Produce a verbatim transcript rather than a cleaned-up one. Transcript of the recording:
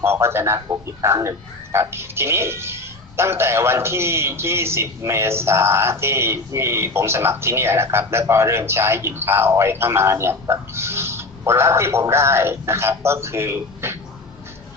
หมอก็จะนัดผมอีกครั้งหนึ่งครับ ทีนี้ ตั้งแต่วันที่ ยี่สิบ เมษาที่ที่ผมสมัครที่เนี่ยนะครับ แล้วก็เริ่มใช้อินคาออยล์เข้ามาเนี่ยครับ ผลลัพธ์ที่ผมได้นะครับก็คือ